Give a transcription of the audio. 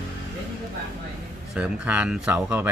เสริมคานเสาเข้าไป